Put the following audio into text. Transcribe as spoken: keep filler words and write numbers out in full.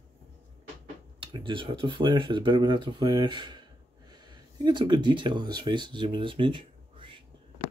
I just have to flash. It's better without the flash. You get some good detail on his face. Zoom in this smidge.